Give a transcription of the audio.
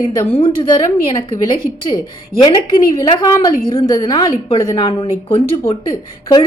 இந்த 3 தரம் எனக்கு விலகிற்று, எனக்கு நீ விலகாமல் இருந்ததினால் இப்பொழுது நான் உன்னை கொன்று போட்டு.